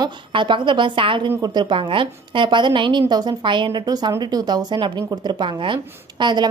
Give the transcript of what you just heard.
அது பக்கத்தில் பார்த்தா சேலரின்னு கொடுத்துருப்பாங்க. அதை பார்த்தா 19,500 to 72,000 அப்படின்னு கொடுத்துருப்பாங்க. அதில்.